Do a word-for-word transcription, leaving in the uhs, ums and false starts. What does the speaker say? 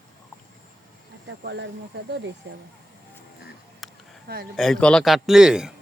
একটা কলার মোচা তো দিয়েছে আবার। এই কলা কাটলি।